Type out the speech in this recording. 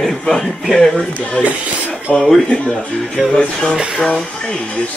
Paradise. Oh, yeah. Juju is so so. Hey,